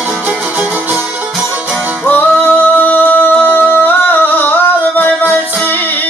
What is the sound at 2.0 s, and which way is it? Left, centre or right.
Singing, left.